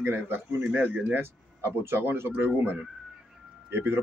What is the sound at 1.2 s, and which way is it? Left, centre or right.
Speech, right.